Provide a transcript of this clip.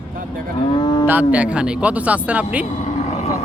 দাঁত দেখা নেই। কত চাচ্ছেন আপনি?